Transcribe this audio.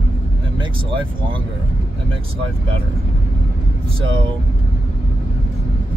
It makes life longer. It makes life better. So.